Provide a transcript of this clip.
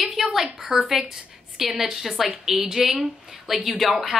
If you have like perfect skin that's just like aging, like you don't have